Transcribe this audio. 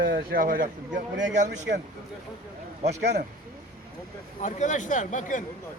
Şey yapacaktım. Buraya gelmişken başkanım. Arkadaşlar bakın.